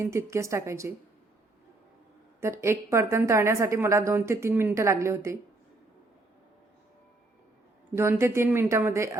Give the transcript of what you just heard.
तितकेच टाकायचे. तर एक परतन तळण्यासाठी मला 2 ते 3 मिनटं लागले होते. 2 ते 3 मिनटामध्ये.